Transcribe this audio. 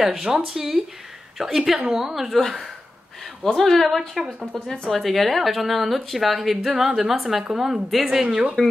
À Gentilly, genre hyper loin, je dois... Heureusement que j'ai la voiture parce qu'en trottinette ça aurait été galère. J'en ai un autre qui va arriver demain. Demain c'est ma commande Desenio.